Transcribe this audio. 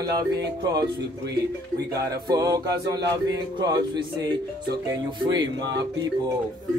Loving crops we breed. We gotta focus on loving crops we see. So can you free my people?